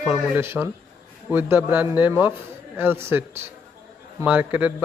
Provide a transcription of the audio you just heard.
Formulation with the brand name of Alcet, marketed.